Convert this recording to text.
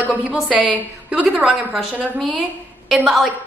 Like when people say, people get the wrong impression of me, and like